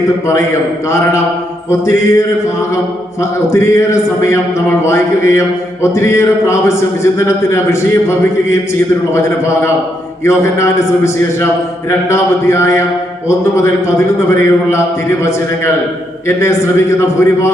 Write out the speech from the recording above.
പറയും. കാരണം ഒത്തിരിയേറെ സമയം നമ്മൾ വായിക്കുകയും ഒത്തിരിയേറെ പ്രാവശ്യം വിചിന്തനത്തിന് വിഷയം ഭവിക്കുകയും ചെയ്തിട്ടുള്ള വചനഭാഗം യോഹന്നാന്റെ സുവിശേഷം 2-ാം അധ്യായം 1 മുതൽ 11 വരെയുള്ള തിരുവചനങ്ങൾ. എന്നെ ശ്രവിക്കുന്ന ഭൂരിഭാഗം.